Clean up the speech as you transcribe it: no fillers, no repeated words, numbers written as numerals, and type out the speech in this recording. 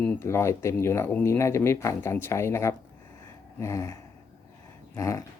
รอยเต็มอยู่นะองค์นี้น่าจะไม่ผ่านการใช้นะครับ นะ ฮะ